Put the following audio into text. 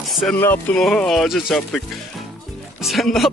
Sen ne yaptın, o ağaca çarptık. Sen ne yaptın?